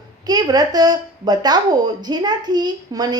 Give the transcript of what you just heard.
કે વ્રત બતાવો જેનાથી મને.